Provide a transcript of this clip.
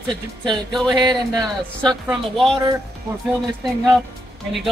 To go ahead and suck from the water or fill this thing up, and it